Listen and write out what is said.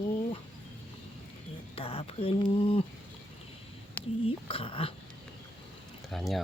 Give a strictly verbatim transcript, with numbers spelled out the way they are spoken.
เหลือตาเพิ่น ยีบขา ขายาว